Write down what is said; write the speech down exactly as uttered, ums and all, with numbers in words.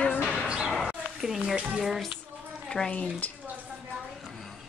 Getting your ears drained.